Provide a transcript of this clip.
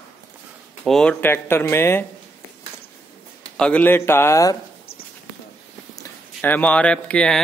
और ट्रैक्टर में अगले टायर MRF के हैं।